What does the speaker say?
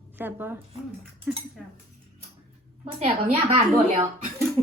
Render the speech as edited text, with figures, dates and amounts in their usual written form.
แซ่บบ่ บ่แซ่บกับเมียบ้านโลดแล้ว